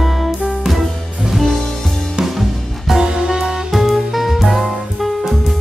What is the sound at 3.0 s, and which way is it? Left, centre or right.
Music, centre.